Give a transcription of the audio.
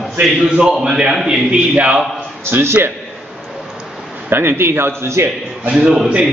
所以就是说，我们两点定一条直线，两点定一条直线，那就是我们这。